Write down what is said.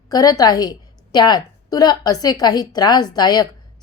करत आहे, त्यात तुला असे काही त्रासदायक.